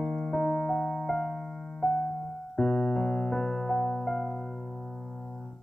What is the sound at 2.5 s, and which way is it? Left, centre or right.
Music, centre.